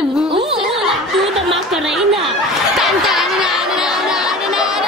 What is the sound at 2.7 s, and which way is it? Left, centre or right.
Chatter, centre.